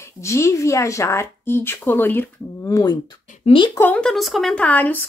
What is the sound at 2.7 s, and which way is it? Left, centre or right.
Speech, left.